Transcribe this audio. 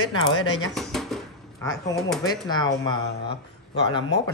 Vết nào ở đây nhá. Đấy, không có một vết nào mà gọi là móp.